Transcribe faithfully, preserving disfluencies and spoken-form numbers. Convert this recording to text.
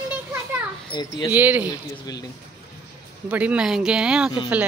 ये रही। A T S building. बड़ी महंगे हैं यहाँ के फ्लैट।